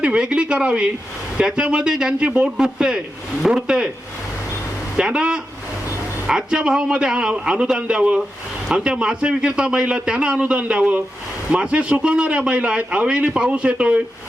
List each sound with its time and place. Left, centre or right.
0.0 s a man's voice: centre
4.9 s a man's voice: centre